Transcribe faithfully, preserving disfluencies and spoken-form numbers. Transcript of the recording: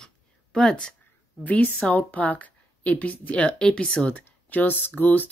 But this South Park epi- uh, episode just goes.